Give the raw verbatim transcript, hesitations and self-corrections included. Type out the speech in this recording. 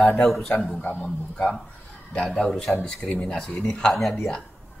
Ada urusan bungkam membungkam, tidak ada urusan diskriminasi. Ini haknya dia.